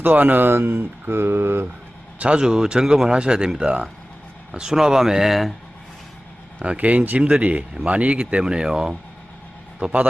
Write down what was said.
또한은 자주 점검을 하셔야 됩니다. 수납함에 개인 짐들이 많이 있기 때문에요. 또 바닥.